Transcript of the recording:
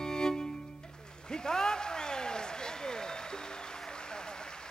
Peacock. Thank you.